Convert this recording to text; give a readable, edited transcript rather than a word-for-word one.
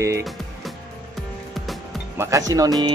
Makasih Noni.